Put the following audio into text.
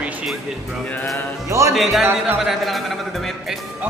Appreciate this, bro. Yeah. Yun! Hindi, dahil dito padadala kita ng madadamit. Eh,